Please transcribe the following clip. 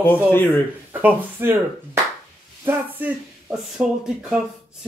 Cough syrup. Cough syrup. That's it. A salty cough.